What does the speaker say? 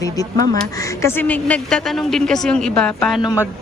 Baby at mama. Kasi may nagtatanong din kasi yung iba paano mag